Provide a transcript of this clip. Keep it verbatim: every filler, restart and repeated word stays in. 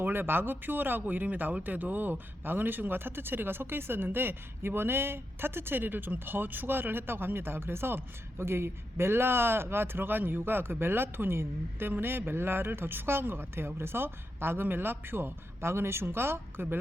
원래 마그퓨어라고 이름이 나올 때도 마그네슘과 타트체리가 섞여 있었는데 이번에 타트체리를 좀 더 추가를 했다고 합니다. 그래서 여기 멜라가 들어간 이유가 그 멜라토닌 때문에 멜라를 더 추가한 것 같아요. 그래서 마그멜라 퓨어, 마그네슘과 그 멜라